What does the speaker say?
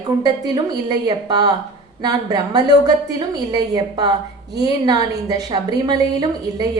வைகுண்டத்திலும் இல்லையப்பா, நான் பிரம்மலோகத்திலும் இல்லையப்பா, ஏன் நான் இந்த சபரிமலையிலும் இல்லை.